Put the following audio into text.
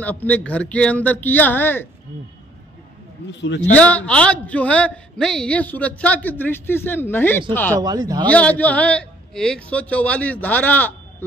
अपने घर के अंदर किया है? यह आज जो है नहीं, ये सुरक्षा की दृष्टि से नहीं था। यह जो है 144 धारा।